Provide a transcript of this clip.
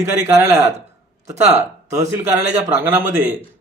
अधिकारी कार्यालयात तथा तहसील कार्यालयाच्या प्रांगणामध्ये.